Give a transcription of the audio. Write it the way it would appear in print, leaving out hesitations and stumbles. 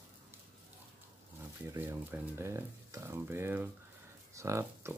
Nah, biru yang pendek kita ambil satu.